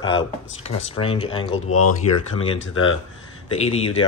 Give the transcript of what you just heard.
Kind of strange angled wall here coming into the ADU.